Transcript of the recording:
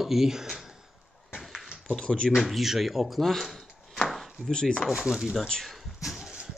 I podchodzimy bliżej okna. Wyżej z okna widać.